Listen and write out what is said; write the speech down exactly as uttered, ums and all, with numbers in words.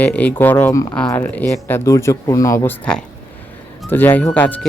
এই গরম আর এই একটা দুর্যোগপূর্ণ অবস্থায়। তো যাই হোক, আজকে।